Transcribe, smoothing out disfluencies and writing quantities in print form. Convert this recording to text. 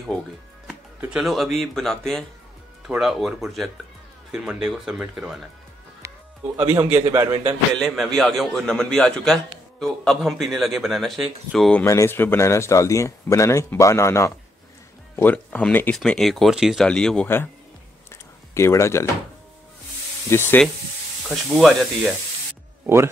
हो गए। तो चलो अभी बनाते हैं थोड़ा और प्रोजेक्ट, फिर मंडे को सबमिट करवाना है। तो अभी हम गए थे बैडमिंटन खेलने, मैं भी आ गया हूँ और नमन भी आ चुका है। तो अब हम पीने लगे बनाना शेक। सो मैंने इसमें बनाना डाल दिए हैं, बनाना नहीं बनाना, और हमने इसमें एक और चीज़ डाली है, वो है केवड़ा जल, जिससे खुशबू आ जाती है। और।